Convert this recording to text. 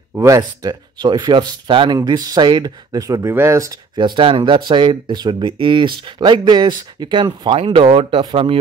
west. So if you are standing this side, this would be west. If you are standing that side, this would be east. Like this, you can find out from